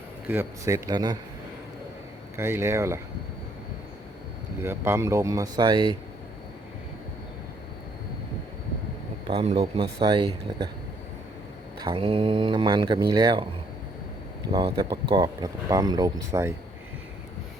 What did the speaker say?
เกือบเสร็จแล้วนะ ใกล้แล้วล่ะ เหลือปั๊มลมมาใส่ ปั๊มลมมาใส่ แล้วก็ถังน้ำมันก็มีแล้ว รอแต่ประกอบแล้วก็ปั๊มลมใส่